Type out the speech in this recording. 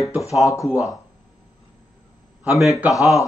इत्तेफाक हुआ। हमें कहा।